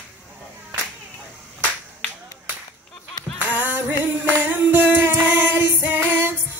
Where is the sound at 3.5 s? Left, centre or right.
Right.